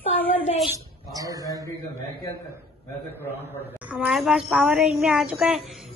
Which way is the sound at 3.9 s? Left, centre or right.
Centre.